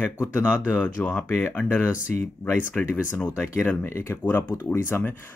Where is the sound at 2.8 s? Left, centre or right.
Left.